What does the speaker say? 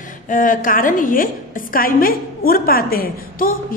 कारण ये स्काई में उड़ पाते हैं। तो।